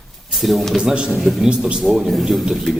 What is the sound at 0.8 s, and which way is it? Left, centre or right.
Speech, centre.